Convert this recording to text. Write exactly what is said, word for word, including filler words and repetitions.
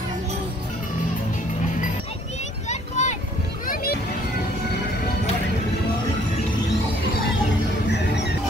I see a good one. Mommy.